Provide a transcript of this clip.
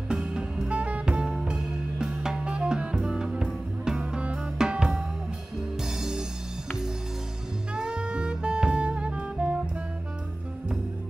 (no speech)